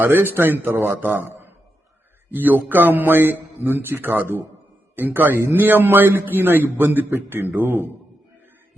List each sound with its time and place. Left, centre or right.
0.0 s a man's voice: right